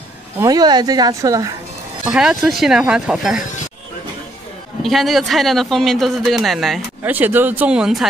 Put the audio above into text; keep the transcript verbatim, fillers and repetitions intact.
我们又来这家吃了，我还要吃西兰花炒饭。你看这个菜单的封面都是这个奶奶，而且都是中文菜。